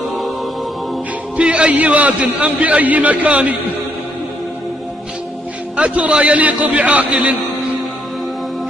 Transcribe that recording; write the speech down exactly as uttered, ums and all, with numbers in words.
في أي واد أم بأي مكان؟ أترى يليق بعاقل؟